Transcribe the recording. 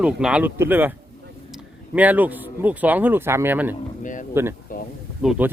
ลูกหนาหลุดตุดเลยปะ แม่ลูกลูกสองหรือลูกสามแม่มันเนี่ย แม่ลูก ตัวนี้ สอง ลูกตัว